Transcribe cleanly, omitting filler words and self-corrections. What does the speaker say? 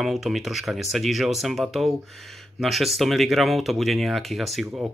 To mi troška nesedí, že 8 W na 600 mg, to bude nejakých asi